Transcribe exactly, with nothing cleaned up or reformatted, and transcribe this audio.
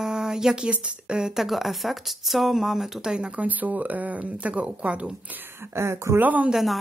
Jaki jest tego efekt? Co mamy tutaj na końcu tego układu? Królową denarów.